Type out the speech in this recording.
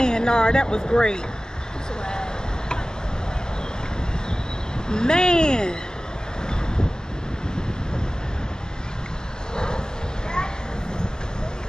Man, Nar, that was great. Man.